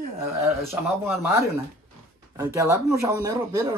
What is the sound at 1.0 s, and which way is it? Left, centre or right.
Speech, centre.